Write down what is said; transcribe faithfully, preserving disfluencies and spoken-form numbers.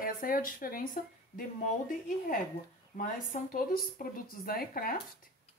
Essa é a diferença de molde e régua, mas são todos produtos da eCraft.